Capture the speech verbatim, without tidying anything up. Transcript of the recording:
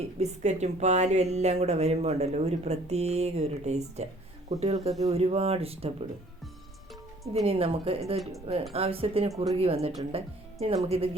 ബിസ്ക്കറ്റും പാലും എല്ലാം കൂടെ വരുമ്പോൾ ഉണ്ടല്ലോ ഒരു പ്രത്യേക ഒരു ടേസ്റ്റാണ്. കുട്ടികൾക്കൊക്കെ ഒരുപാട് ഇഷ്ടപ്പെടും. ഇതിനി നമുക്ക് ഇത് ആവശ്യത്തിന് കുറുകി വന്നിട്ടുണ്ട്. ഇനി നമുക്കിത്.